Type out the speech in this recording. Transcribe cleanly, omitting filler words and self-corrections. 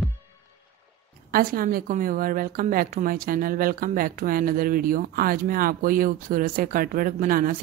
अस्सलाम वालेकुम viewer, welcome back to my channel, welcome back to another video। आज मैं आपको ये खूबसूरत से कट वर्क बनाना।